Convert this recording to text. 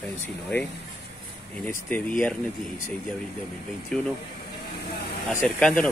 En Siloé, en este viernes 16 de abril de 2021, acercándonos.